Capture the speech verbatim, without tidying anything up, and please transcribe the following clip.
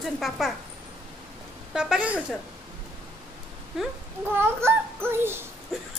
Papa, papa କାଁ କରୁଛନ୍? ହୁଁ।